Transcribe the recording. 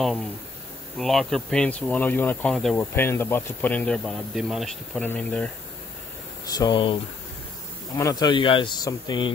Locker pins, one of you want to call it, they were pain in the butt to put in there, but I did manage to put them in there. So I'm gonna tell you guys something.